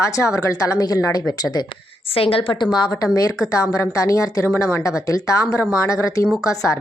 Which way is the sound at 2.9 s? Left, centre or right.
Left.